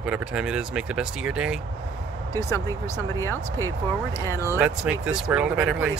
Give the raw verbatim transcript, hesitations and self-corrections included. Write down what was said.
Whatever time it is, make the best of your day. Do something for somebody else, pay it forward, and let's, let's make, make this world a better place.